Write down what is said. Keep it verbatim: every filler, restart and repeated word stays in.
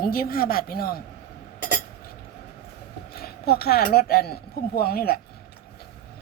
ยี่สิบห้าบาทพี่น้อง พ่อค้ารถอันพุ่มพวงนี่แหละ